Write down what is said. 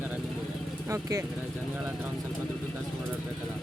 Running ಇದೆ. ಅಂದರೆ ಜನಗಳ ಹತ್ರ ಒಂದು ಸ್ವಲ್ಪ ದುಡ್ಡು ಕಾಸು ಓಡಾಡಬೇಕಲ್ಲ.